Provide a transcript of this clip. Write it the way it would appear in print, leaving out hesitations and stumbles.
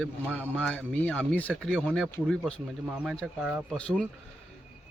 आम्ही सक्रिय होण्यापूर्वीपासून, म्हणजे मामाच्या काळापासून.